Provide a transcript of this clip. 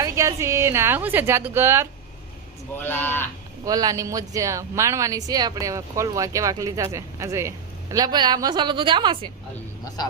આવી ગયા છે ને આ શું છે જાદુગર? ગોલા. ગોલાની મોજ માણવાની છે આપણે. હવે ખોલવા કેવાક લીધા છે આ જોઈએ. એટલે ભાઈ, આ મસાલો તો આમાં છે. મસાલો.